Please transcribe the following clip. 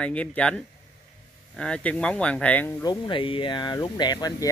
Này nghiêm chỉnh, chân móng hoàn thiện, lúng thì lúng đẹp anh chị.